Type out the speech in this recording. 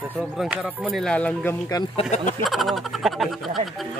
Sa sobrang sarap mo, nilalanggam ka na. Ang cute mo.